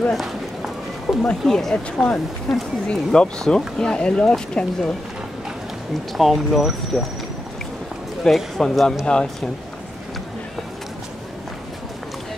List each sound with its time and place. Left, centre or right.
0.1 s run: centre
1.1 s a sound: centre
1.4 s speech: centre
2.9 s speech: centre
6.1 s speech: centre
8.3 s speech: centre